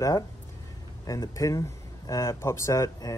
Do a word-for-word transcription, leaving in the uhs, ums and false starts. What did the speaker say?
Out, and the pin uh, pops out. And